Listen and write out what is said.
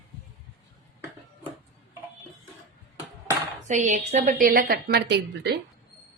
So ಈ extra ಬಟ್ಟೆ ಎಲ್ಲ ಕಟ್ ಮಾಡಿ ತೆಗೆದ್ಬಿಡ್ರಿ.